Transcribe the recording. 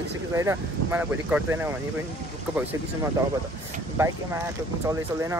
भइसकेको होइन, मलाई भोलि कट्दैन भने पनि ढुक्क भइसकेको छु म त। अब त बाइकमा टोक्नु चल्दै चल्दैन।